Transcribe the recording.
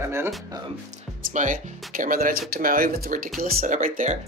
I'm in. It's my camera that I took to Maui with the ridiculous setup right there.